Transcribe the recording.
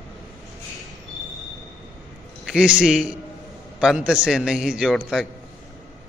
किसी पंथ से नहीं जोड़ता।